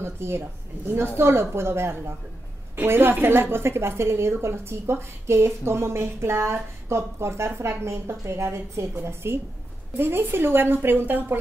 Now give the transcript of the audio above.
Quiero. Y no solo puedo verlo, puedo hacer las cosas que va a hacer el Edu con los chicos, que es cómo mezclar, cortar fragmentos, pegar, etcétera, ¿sí? Desde ese lugar nos preguntamos por